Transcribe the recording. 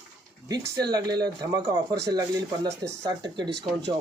Big sale लागलेला आहे, धमाका ऑफर सेल लागलेली, 50 ते 60% डिस्काउंटची.